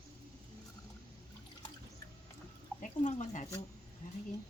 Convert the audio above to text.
매콤한 건 나도. 아, 하긴.